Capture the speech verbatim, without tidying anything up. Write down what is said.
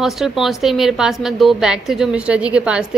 Hostel पहुंचते ही मेरे पास में दो बैग थे जो मिश्रा जी के पास थे।